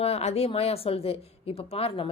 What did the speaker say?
அதே மாயா சொல்லுது, இப்போ பாரு நம்ம.